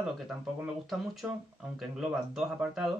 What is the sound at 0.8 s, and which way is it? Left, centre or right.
Speech, centre.